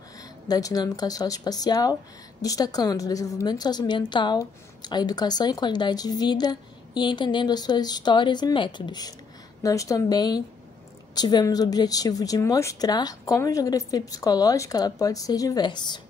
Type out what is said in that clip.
da dinâmica socioespacial, destacando o desenvolvimento socioambiental, a educação e qualidade de vida e entendendo as suas histórias e métodos. Nós também tivemos o objetivo de mostrar como a geografia psicológica ela pode ser diversa.